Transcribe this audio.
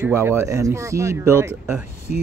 Chihuahua, and he built a